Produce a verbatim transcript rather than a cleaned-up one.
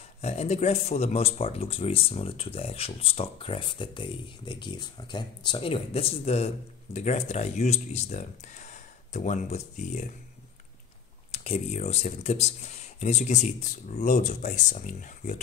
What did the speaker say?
Uh, and the graph for the most part looks very similar to the actual stock graph that they, they give. Okay, so anyway, this is the, the graph that I used is the, the one with the uh, K B E oh seven tips. And as you can see, it's loads of bass. I mean, we are